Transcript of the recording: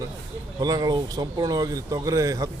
ಹೊಲಗಳು ಸಂಪೂರ್ಣವಾಗಿ ತೊಗರಿ, ಹತ್ತಿ.